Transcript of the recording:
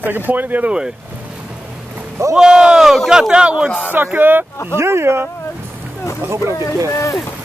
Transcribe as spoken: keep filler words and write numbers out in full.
I can point it the other way. Whoa! Got that one, sucker! Yeah! I hope we don't get hit.